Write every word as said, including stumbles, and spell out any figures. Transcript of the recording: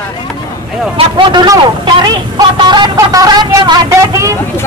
Nyapu dulu, cari kotoran-kotoran yang ada di.